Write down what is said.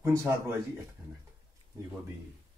کُنہِ ساتہٕ روزِ یہِ یِتھ کٔنٮ۪تھ۔ یہِ گوٚو بیٚیہِ۔